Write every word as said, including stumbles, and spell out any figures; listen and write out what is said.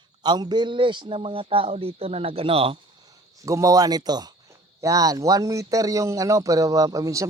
Ang bilis ng mga tao dito na nag ano, gumawa nito. Yan, one meter yung ano, pero uh, paminsan.